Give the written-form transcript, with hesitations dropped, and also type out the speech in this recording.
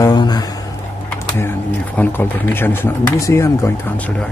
And if on-call technician is not busy, I'm going to answer the